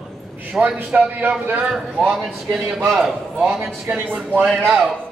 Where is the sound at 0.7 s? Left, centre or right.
Right.